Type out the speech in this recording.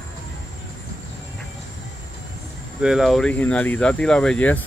De la originalidad y la belleza.